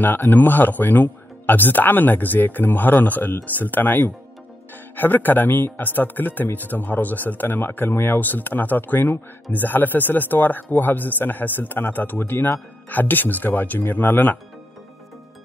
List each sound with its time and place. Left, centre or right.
0.3 s speech: left